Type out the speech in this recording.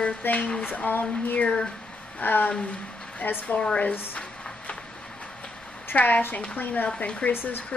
Things on here as far as trash and cleanup and Chris's.